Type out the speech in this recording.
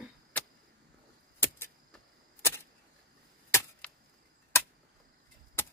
(no speech)